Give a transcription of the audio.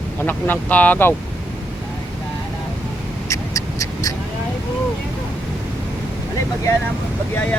Anak ng kagaw. Alay, bagyaya.